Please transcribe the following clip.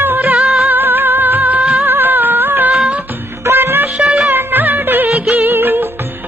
మనుషుల నడిగి.